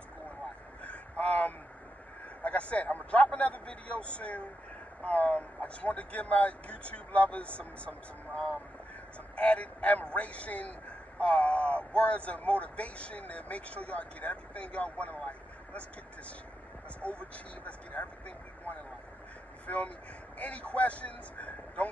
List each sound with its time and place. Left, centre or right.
0.8 s vehicle: left
2.4 s a man's voice: left
9.3 s a man's voice: left
17.0 s a man's voice: left
19.6 s a man's voice: left